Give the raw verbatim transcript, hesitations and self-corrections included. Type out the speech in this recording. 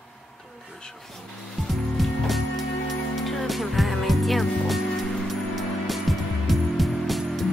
这个品牌还没见过。